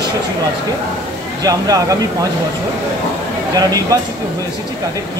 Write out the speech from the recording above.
ছিল আজকে যে আমরা আগামী 5 বছর যারা নির্বাচিত হয়ে এসেছি তাদের।